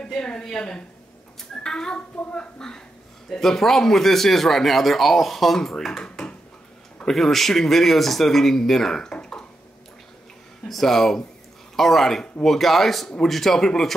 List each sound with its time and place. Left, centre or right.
0.0 s a woman's voice: centre
10.7 s a woman's voice: centre